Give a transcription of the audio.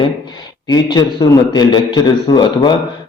Teachers ಮತ್ತು lecturers ಅಥವಾ.